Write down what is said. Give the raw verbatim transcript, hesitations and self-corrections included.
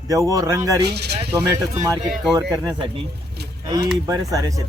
Devgaon Rangari टोमॅटोचं market cover करण्यासाठी. काही बरेच सारे शेतकरी.